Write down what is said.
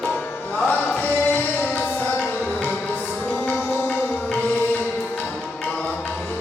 لاتے سگل وسورے۔ سنتاں کے۔